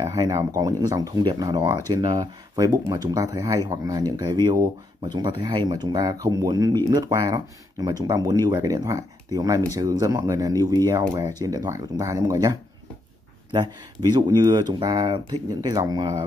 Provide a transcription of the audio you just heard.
Hay nào có những dòng thông điệp nào đó ở trên Facebook mà chúng ta thấy hay, hoặc là những cái video mà chúng ta thấy hay mà chúng ta không muốn bị lướt qua đó, nhưng mà chúng ta muốn lưu về cái điện thoại, thì hôm nay mình sẽ hướng dẫn mọi người là lưu video về trên điện thoại của chúng ta nhé mọi người nhé. Đây, ví dụ như chúng ta thích những cái dòng